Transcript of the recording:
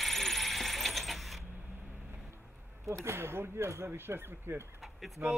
Posljednja burgija za višestruke It's called.